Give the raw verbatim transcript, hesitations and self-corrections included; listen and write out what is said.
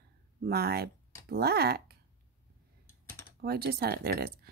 My black, oh, I just had it, there it is.